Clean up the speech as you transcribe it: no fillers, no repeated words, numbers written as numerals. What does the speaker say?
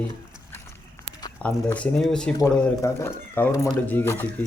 அந்த சினை ஊசி போடுவதற்காக கவர்மெண்ட் ஜிஹெச்சுக்கு.